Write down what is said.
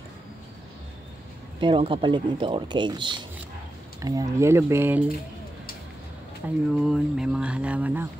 Pero ang kapalit nito, orchids. Ayan, yellow bell. Ayun, may mga halaman ako.